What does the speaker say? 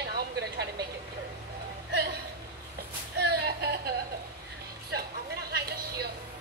And I'm gonna try to make it through. So I'm gonna hide the shield.